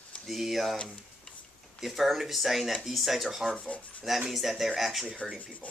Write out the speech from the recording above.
The affirmative is saying that these sites are harmful, and that means that they're actually hurting people.